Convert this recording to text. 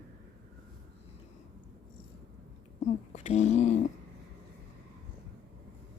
그래.